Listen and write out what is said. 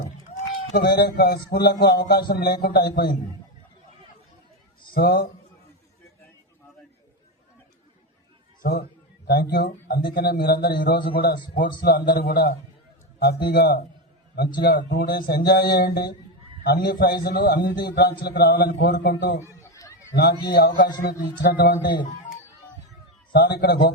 వేరే స్కూళ్ళకు అవకాశం లేకుండా అయిపోయింది. So thank you. అందుకనే మీరందరూ ఈరోజు కూడా స్పోర్ట్స్లో అందరూ కూడా హ్యాపీగా మంచిగా 2 డేస్ ఎంజాయ్ చేయండి. అన్ని ప్రైజులు అన్ని బ్రాంచ్లకు రావాలని కోరుకుంటూ నాకు ఈ అవకాశం ఇచ్చినటువంటి సార్ ఇక్కడ.